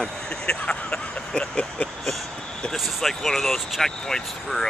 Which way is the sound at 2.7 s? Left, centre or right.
Centre.